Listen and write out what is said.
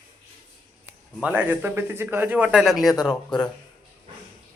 मला याच्या तब्येतीची काळजी वाटायला लागली आता राव खरं.